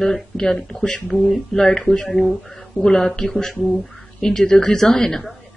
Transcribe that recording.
या खुशबू, लाइट खुशबू, गुलाब की खुशबू, इन चीज़ें ग़िज़ा है ना।